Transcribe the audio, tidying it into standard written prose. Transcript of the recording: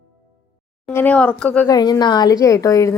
അങ്ങനെ ഉറക്കമൊക്കെ കഴിഞ്ഞ് 4:30 ആയിട്ടോ.